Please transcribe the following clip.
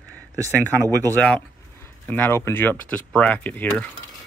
This thing kind of wiggles out, and that opens you up to this bracket here.